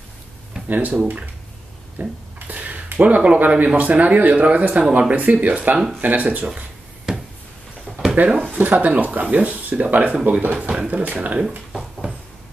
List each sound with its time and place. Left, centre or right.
0.7 s speech: right
2.0 s a sound: right
3.3 s speech: right
7.1 s a sound: centre
8.3 s speech: right
8.5 s speech: right